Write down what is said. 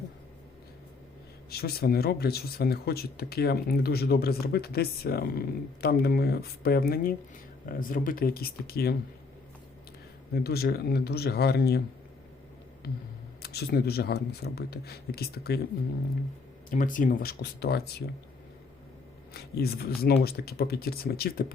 Щось вони роблять, щось вони хочуть таке не дуже добре зробити. Десь там, де ми впевнені, зробити якісь такі не дуже гарні, щось не дуже гарне зробити, якісь таку емоційну важку ситуацію. І знову ж таки по п'ятірці мечів, типу.